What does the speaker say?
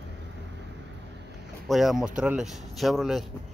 Voy a mostrarles Chevrolet.